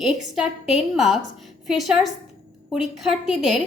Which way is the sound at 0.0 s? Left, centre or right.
Centre.